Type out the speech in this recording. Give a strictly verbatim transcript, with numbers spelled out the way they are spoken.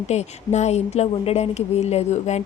నా ఇంట్లో ఉండడానికి వీల్లేదు. వెంటనే.